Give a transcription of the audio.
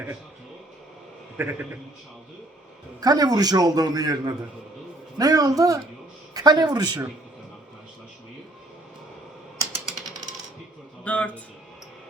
Kale vuruşu oldu onun yerine de. Ne oldu? Kale vuruşu. 4.